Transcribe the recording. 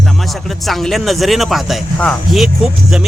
तमाशाकडे चांगल्या नजरेनं पाहताय. हे खूप जमेल.